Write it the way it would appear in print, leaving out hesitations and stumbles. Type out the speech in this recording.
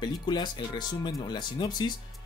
Películas, el resumen o la sinopsis.